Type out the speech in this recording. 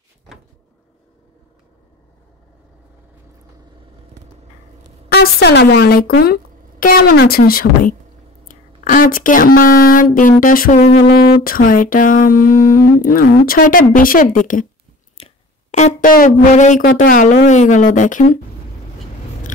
আসসালামু আলাইকুম, কেমন আছেন সবাই? আজকে আমার দিনটা শুরু হলো 6:20-এর দিকে। এত ভোরেই কত আলো হয়ে গেল দেখেন।